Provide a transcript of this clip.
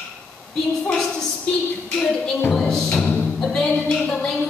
Being forced to speak good English, abandoning the language.